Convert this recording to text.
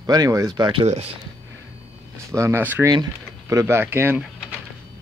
But anyways, back to this. Just on that screen, put it back in.